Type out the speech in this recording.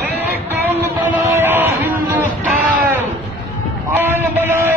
कौन बनाया हिंदुस्तान? कौन बनाया?